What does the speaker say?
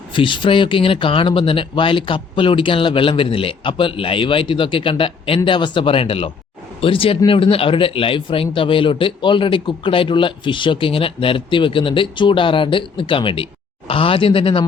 Fish fry ഒക്കെ ഇങ്ങനെ കാണുമ്പോൾ തന്നെ വായിൽ കപ്പലോടിക്കാനുള്ള വെള്ളം വരുന്നില്ലേ? അപ്പോൾ ലൈവായിട്ട് ഇതൊക്കെ കണ്ട എന്റെ അവസ്ഥ പറയണ്ടല്ലോ. ഒരു ചേട്ടൻ ഇവിടുന്ന് അവരുടെ ലൈവ് ഫ്രൈങ് തവയിലോട്ട് ഓൾറെഡി കുക്ക്ഡ് ആയിട്ടുള്ള ഫിഷൊക്കെ ഇങ്ങനെ നിരത്തി വെക്കുന്നുണ്ട്, ചൂടാറാണ്ട് നിൽക്കാൻ വേണ്ടി. ആദ്യം തന്നെ.